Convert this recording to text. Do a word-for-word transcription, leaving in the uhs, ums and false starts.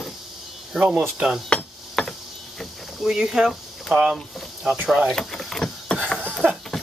You're almost done. Will you help? Um, I'll try.